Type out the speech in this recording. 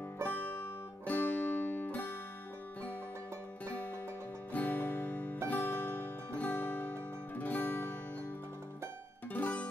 (no speech)